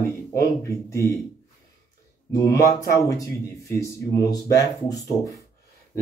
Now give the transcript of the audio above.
Hungry dey. No matter wetin you dey face, you must buy food stuff.